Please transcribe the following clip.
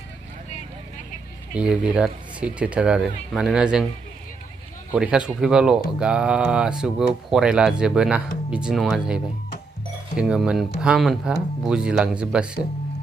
बियो बिराद सैथोथार आरो, मानोना जों फरिखा सफैबाल' गासैबो फरायलाजोबो ना, बिदि नङा जाहैबाय। जोङो मोनफा मोनफा बुजिलांजोबबासो।